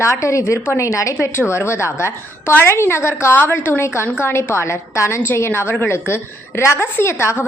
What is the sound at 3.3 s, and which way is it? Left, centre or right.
A woman's voice, left.